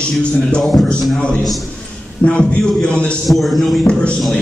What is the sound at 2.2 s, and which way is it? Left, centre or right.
Speech, left.